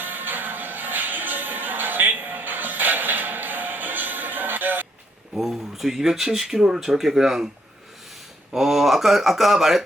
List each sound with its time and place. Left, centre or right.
0.0 s music: right
5.4 s speech: centre
8.5 s speech: centre